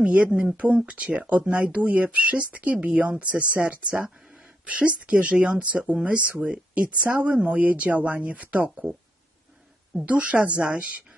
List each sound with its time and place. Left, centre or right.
0.0 s speech: right
9.9 s speech: right